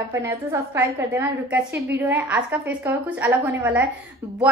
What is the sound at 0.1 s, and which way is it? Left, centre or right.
A woman's voice, centre.